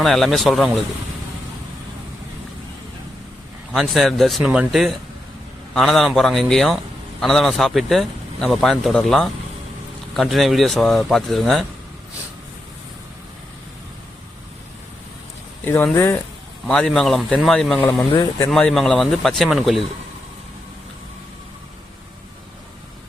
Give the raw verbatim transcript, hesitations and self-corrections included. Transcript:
நான் எல்லாமே சொல்கிறேன் உங்களுக்கு. ஆஞ்சநேயர் தரிசனம் பண்ணிட்டு அன்னதானம் போகிறாங்க. இங்கேயும் அன்னதானம் சாப்பிட்டு நம்ம பயணம் தொடரலாம். Continue videos பார்த்துட்டுருங்க. இது வந்து மாதிமங்கலம், தென்மாதிமங்கலம் வந்து தென்மாதிமங்கலம் வந்து பச்சையம்மன் கோயில் இது.